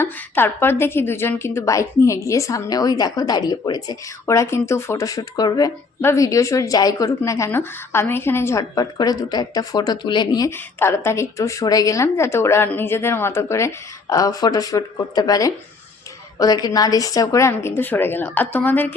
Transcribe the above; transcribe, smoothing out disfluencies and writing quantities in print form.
তারপর দেখি দুজন কিন্তু বাইক নিয়ে গিয়ে সামনে ওই দেখো দাঁড়িয়ে পড়েছে। ওরা কিন্তু ফটোশ্যুট করবে বা ভিডিও শ্যুট যাই করুক না কেন, আমি এখানে ঝটপট করে দুটো একটা ফটো তুলে নিয়ে তাড়াতাড়ি একটু সরে গেলাম, যাতে ওরা নিজেদের মতো করে ফটোশ্যুট করতে পারে। ওদেরকে না ডিস্টার্ব করে আমি কিন্তু সরে গেলাম। আর তোমাদেরকে।